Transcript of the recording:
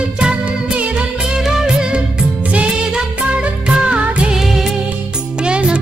சந்திரன் இரவில் சேதப்படுத்தாதே.